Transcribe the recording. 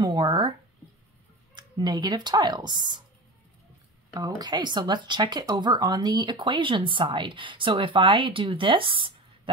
More negative tiles. Okay, so let's check it over on the equation side. So if I do this,